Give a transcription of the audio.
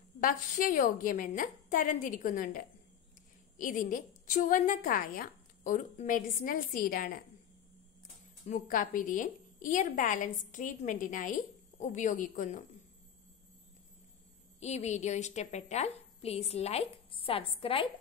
ഭക്ഷ്യയോഗ്യമെന്ന് തരംതിരിക്കുന്നുണ്ട്. ഇതിന്റെ ചുവന്ന കായ ഒരു മെഡിസിനൽ സീഡാണ്. മുക്കാപ്പിരിയൻ ഇയർ ബാലൻസ് ട്രീറ്റ്മെന്റിനായി ഉപയോഗിക്കുന്നു. ഈ വീഡിയോ ഇഷ്ടപ്പെട്ടാൽ please like, subscribe.